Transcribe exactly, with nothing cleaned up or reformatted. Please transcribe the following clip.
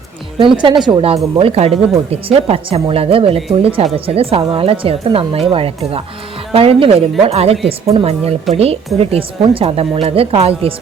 വെളിച്ചെണ്ണ ചൂടാകുമ്പോൾ കടുക് പൊട്ടിച്ച് പച്ചമുളക്, വെളുത്തുള്ളി ചതച്ചത്, സവാള ചേർത്ത് നന്നായി വഴറ്റുക. വഴറ്റി വരുമ്പോൾ അര ടീസ്പൂൺ മഞ്ഞൾപ്പൊടി, ഒരു ടീസ്പൂൺ ചതമുളക്, കാൽ ടീസ്പൂൺ.